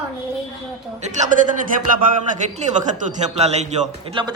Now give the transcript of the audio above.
લઈ ગયો તો. એટલા બધા તને થેપલા ભાવે? હમણાં કેટલી વખત તું થેપલા લઈ ગયો? એટલા બધા.